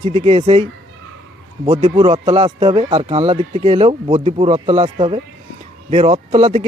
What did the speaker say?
থেকে এসেই বদ্যিপুর রথতলা আসতে হবে, আর কালনা দিক থেকে এলেও বদ্যিপুর রথতলা আসতে হবে। দিয়ে রথতলা থেকে